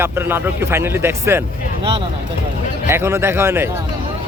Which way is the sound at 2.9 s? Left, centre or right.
Centre.